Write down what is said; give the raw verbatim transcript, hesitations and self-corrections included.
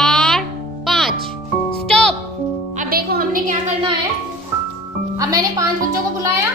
चार, पाँच, स्टॉप। अब देखो हमने क्या करना है। अब मैंने पांच बच्चों को बुलाया।